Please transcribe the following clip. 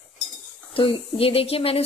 तो ये देखिए मैंने।